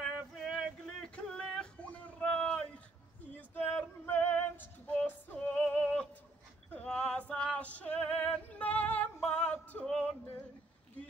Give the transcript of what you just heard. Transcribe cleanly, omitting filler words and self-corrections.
ווי גליקלעך און רײַך איז דער מענטש, וואָס האָט אַזאַ שיינע מתּנה.